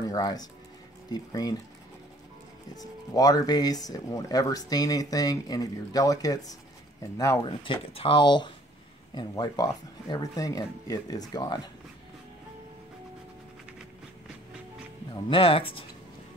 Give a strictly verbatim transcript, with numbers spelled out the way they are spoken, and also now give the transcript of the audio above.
Your eyes. Deep green. It's water-based. It won't ever stain anything, any of your delicates. And now we're gonna take a towel and wipe off everything, and it is gone. Now next,